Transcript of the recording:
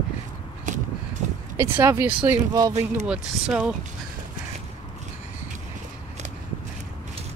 It's obviously involving the woods, so.